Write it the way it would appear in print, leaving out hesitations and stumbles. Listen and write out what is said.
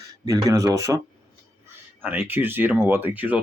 Bilginiz olsun. Yani 220 watt, 230.